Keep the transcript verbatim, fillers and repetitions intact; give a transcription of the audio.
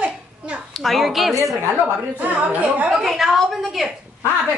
No. All your gifts. Va a abrir el regalo, va a abrir su Ah, okay. regalo. Okay, now open the gift. Ah, pero.